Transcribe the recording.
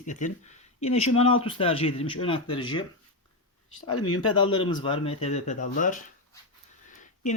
Bisikletin. Yine Shimano Altus tercih edilmiş ön aktarıcı. İşte alüminyum pedallarımız var. MTB pedallar. Yine